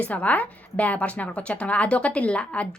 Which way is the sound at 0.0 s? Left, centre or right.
Left.